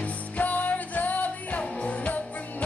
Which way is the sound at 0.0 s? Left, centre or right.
Left.